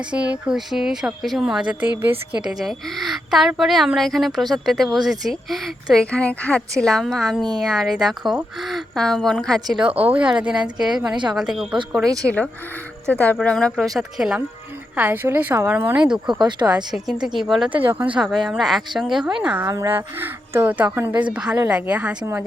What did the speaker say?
হাসি খুশি সব কিছু মজাতেই বেশ কেটে যায়। তারপরে আমরা এখানে প্রসাদ পেতে বসেছি, তো এখানে খাচ্ছিলাম আমি আর এই দেখো বোন খাচ্ছিল। ও সারাদিন আজকে মানে সকাল থেকে উপোস করেই ছিল। তো তারপরে আমরা প্রসাদ খেলাম। আসলে সবার মনেই দুঃখ কষ্ট আছে, কিন্তু কী বলো তো, যখন সবাই আমরা একসঙ্গে হই না আমরা, তো তখন বেশ ভালো লাগে, হাসি মজা।